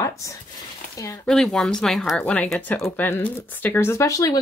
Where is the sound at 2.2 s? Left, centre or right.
Left.